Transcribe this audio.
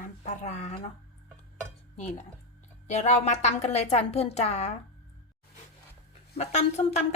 น้ำปลาร้าเนาะ นี่แหละ เดี๋ยวเรามาตำกันเลยจ้าเพื่อนจ้า มาตำส้มตำ